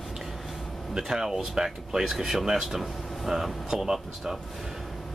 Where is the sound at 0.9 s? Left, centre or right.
Centre.